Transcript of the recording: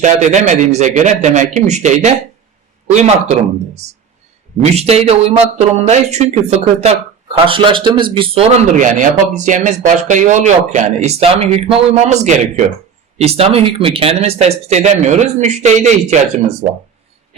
İçtihat edemediğimize göre demek ki müçtehide uymak durumundayız. Müçtehide uymak durumundayız çünkü fıkıhta karşılaştığımız bir sorundur yani. Yapabileceğimiz başka yol yok yani. İslami hükme uymamız gerekiyor. İslami hükmü kendimiz tespit edemiyoruz. Müçtehide ihtiyacımız var.